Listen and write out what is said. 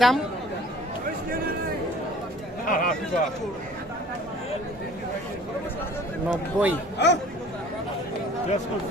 দাম? 90।